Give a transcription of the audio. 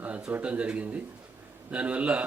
చూడటం జరిగింది. దానివల్ల